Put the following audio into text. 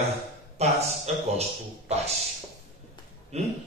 Pas acosto pas.